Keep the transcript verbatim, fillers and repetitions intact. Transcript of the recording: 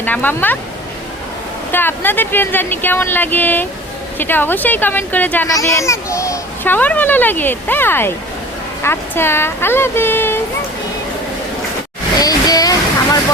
না মাম্মা? তো আপনাদের ট্রেন জার্নি কেমন লাগে সেটা অবশ্যই কমেন্ট করে জানাবেন। সবার ভালো লাগে তাই? আচ্ছা, আল্লাহ হাফেজ। এই যে আমার।